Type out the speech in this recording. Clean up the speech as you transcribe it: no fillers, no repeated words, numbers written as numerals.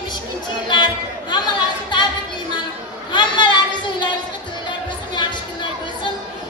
72-yillar hammalaringizni tabriklayman. Hammalaringizni uylaringizga to'ylar bo'lsin, yaxshi kunlar bo'lsin.